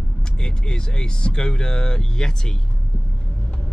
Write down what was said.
It is a Skoda Yeti.